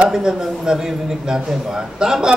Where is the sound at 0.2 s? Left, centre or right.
Centre.